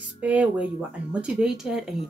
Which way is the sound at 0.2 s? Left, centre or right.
Centre.